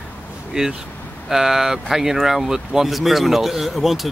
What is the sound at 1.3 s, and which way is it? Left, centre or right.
Speech, centre.